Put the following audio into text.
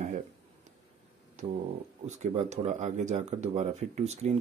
है। तो उसके बाद थोड़ा आगे जाकर दोबारा fit to screen.